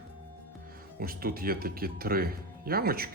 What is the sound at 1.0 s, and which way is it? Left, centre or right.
Speech, right.